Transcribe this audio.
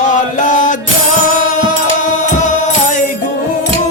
জয়।